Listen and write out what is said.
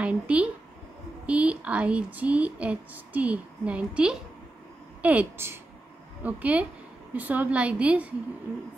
90, EIGHT, 98. Okay, you solve like this.